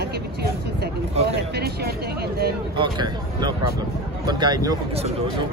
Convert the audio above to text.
I'll give it to you in 2 seconds. Go ahead, finish your thing and then. Ok, no problem. Kon gars yi ñoo ko gisandoo.